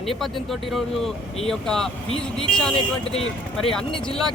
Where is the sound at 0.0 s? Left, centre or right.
Centre.